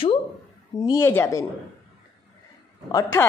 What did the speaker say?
নিয়ে যাবেন। অর্থাৎ।